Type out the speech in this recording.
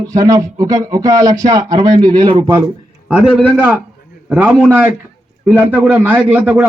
Son of 1,68,000 రూపాయలు. అదేవిధంగా రాము నాయక్, వీళ్ళంతా కూడా నాయకులంతా కూడా.